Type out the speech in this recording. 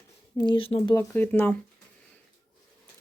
Ніжно-блакитна.